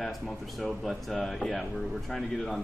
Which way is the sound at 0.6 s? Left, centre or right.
Centre.